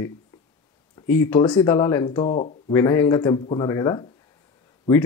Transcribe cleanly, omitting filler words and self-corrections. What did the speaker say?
ఈ తులసి దళాలు ఎంతో వినయంగా తెంపుకున్నారు కదా, వీటి.